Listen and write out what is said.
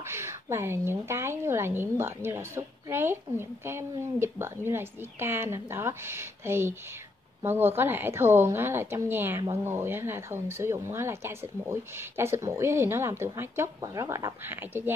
Và những cái như là nhiễm bệnh như là sốt rét, những cái dịch bệnh như là Zika nè đó, thì mọi người có thể thường á, là trong nhà mọi người á, là thường sử dụng á, là chai xịt mũi. Chai xịt mũi thì nó làm từ hóa chất và rất là độc hại cho da.